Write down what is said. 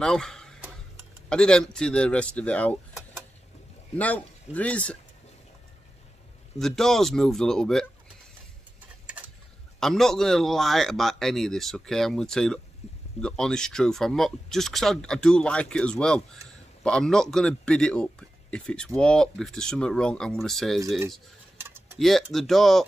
Now, I did empty the rest of it out. Now, there is... The door's moved a little bit. I'm not going to lie about any of this, okay? I'm going to tell you the honest truth. I'm not... Just because I do like it as well. But I'm not going to bid it up. If it's warped, if there's something wrong, I'm going to say as it is. Yeah, the door